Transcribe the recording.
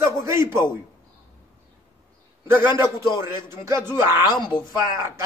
Kwakaipa uyu. Ndakanda kutaurirai kuti mukadzi uyu haambofa.